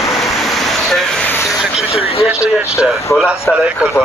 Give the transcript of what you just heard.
Księże Krzysiu, jeszcze, jeszcze, bo las daleko to.